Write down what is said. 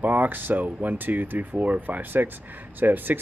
Box. So 1, 2, 3, 4, 5, 6. So I have 6